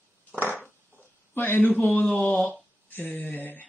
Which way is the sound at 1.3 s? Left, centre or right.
Left.